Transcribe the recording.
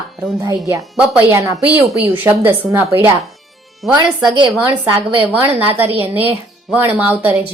રૂંધાઈ ગયા. બપૈયાના પિયું પિયું શબ્દ સુના પડ્યા. વણ સગે વણ સાગવે, વણ નાતરીએ નેહ, વણ માવતરે.